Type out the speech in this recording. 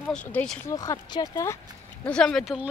Als we deze vlog gaat checken, dan zijn we de.